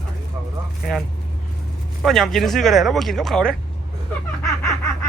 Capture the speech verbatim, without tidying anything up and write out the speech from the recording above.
เขาเนาะ แม่น ก็ยำกินซื้อก็ได้แล้วบ่กินกับเขาวเด้